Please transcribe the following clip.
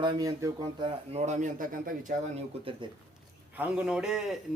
ನೋಡಾಮಿ ಅಂತ ತಿಳ್ಕೊಂತ ನೋಡಾಮಿ ಅಂತಕ್ಕಂಥ ವಿಚಾರ ನೀವು ಕೂತಿರ್ತೀರಿ. ಹಂಗೆ ನೋಡಿ.